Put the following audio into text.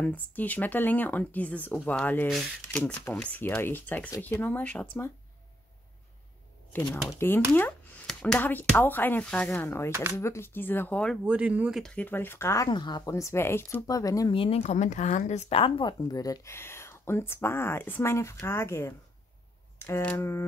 Die Schmetterlinge und dieses ovale Dingsbums hier. Ich zeige es euch hier nochmal, schaut's mal. Genau, den hier. Und da habe ich auch eine Frage an euch. Also wirklich, dieser Haul wurde nur gedreht, weil ich Fragen habe. Und es wäre echt super, wenn ihr mir in den Kommentaren das beantworten würdet. Und zwar ist meine Frage,